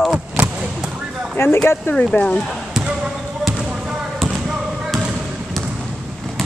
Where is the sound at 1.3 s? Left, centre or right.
Left.